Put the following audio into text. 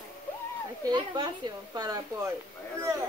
Aquí hay espacio para por.